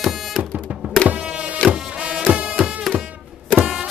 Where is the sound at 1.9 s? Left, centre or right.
Right.